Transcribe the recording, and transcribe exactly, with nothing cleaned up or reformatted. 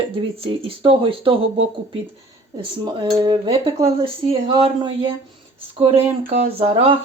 Дивіться, і з того, і з того боку під випеклася гарно є скоринка, з арахісом.